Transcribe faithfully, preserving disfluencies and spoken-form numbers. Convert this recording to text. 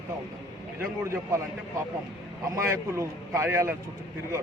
ఉంటారు. నిజం కూడా చెప్పాలంటే పాపం అమాయకులు కార్యాలయాల చుట్టూ తిరగరు.